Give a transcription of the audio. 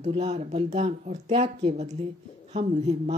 दुलार, बलिदान और त्याग के बदले हम उन्हें।